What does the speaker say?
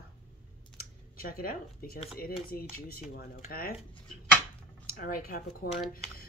Check it out because it is a juicy one, okay? All right, Capricorn.